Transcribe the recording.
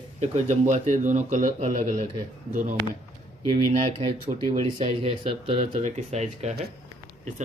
देखो जम्बो हाथी, दोनों कलर अलग अलग है दोनों में। ये विनायक है, छोटी बड़ी साइज है, सब तरह तरह के साइज का है।